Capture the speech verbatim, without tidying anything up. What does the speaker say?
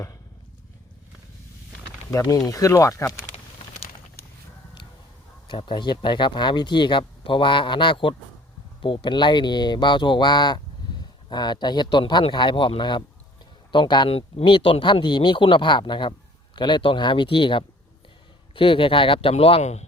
แบบนี้นี่คือรอดครับ ครับก็เฮ็ดไปครับหาวิธีครับ เพราะว่าอนาคต ปลูกเป็นไร่นี่บ่าวโชคว่า อ่าจะเฮ็ดต้นพันธุ์ขายพร้อมนะครับ ต้องการมีต้นพันธุ์ที่มีคุณภาพนะครับ ก็เลยต้องหาวิธีครับ คือคล้ายๆครับจำลอง